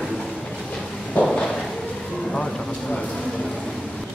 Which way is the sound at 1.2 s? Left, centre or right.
Left.